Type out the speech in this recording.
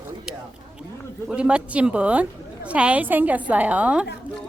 우리 멋진 분 잘생겼어요.